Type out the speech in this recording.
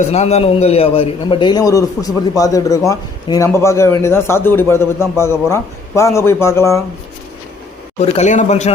நான் தான் உங்கள் வியாபாரி. நம்ம டெய்லியும் ஒரு ஒரு ஃபுட்ஸ் பற்றி பார்த்துட்டு இருக்கோம். இனி நம்ம பார்க்க வேண்டியதான் சாத்துக்குடி பழத்தை பற்றி தான் பார்க்க போகிறோம். வாங்க போய் பார்க்கலாம். ஒரு கல்யாண ஃபங்க்ஷன்.